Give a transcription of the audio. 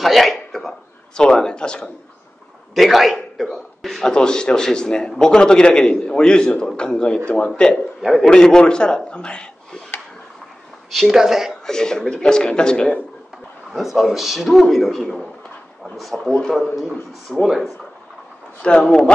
早いとか。そうだね、確かに。でかいとか。後押ししてほしいですね。僕の時だけでいいんで、俺ユージのとこガンガン言ってもらって、やめてよ。俺にボール来たら頑張れ。新幹線とか言ったらめっちゃ確かに確かに。なんすか、あの指導日の日のあのサポーターの人数すごないですか？だからもう。